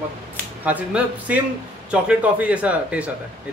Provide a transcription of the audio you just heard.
खासियत मतलब same chocolate coffee जैसा टेस्ट आता है।